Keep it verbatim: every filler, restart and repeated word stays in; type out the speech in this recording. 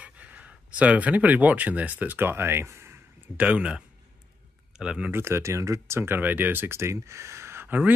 So if anybody's watching this that's got a donor eleven hundred, thirteen hundred, some kind of A D O sixteen, I really